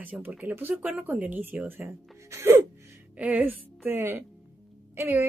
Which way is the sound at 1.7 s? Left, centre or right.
Right.